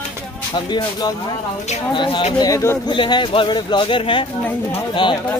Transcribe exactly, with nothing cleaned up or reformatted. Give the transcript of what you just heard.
हम भी हैं ब्लॉग में। हाँ, नए दोस्त मिले हैं, बहुत बड़े ब्लॉगर हैं। नहीं। हाँ।